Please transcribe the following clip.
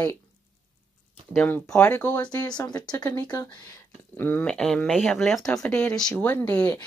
Them party goers did something to Kenneka and may have left her for dead, and she wasn't dead.